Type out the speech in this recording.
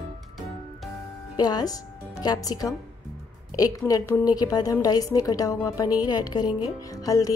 प्याज, capsicum. 1 minute भुनने के बाद हम डाइस में कटा हुआ पनीर ऐड करेंगे। हल्दी।